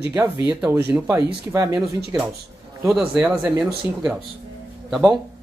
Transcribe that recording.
De gaveta hoje no país que vai a menos 20 graus. Todas elas é menos 5 graus. Tá bom?